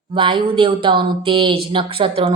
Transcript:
વાયુ દેવતાઓનું તેજ, નક્ષત્રોનું.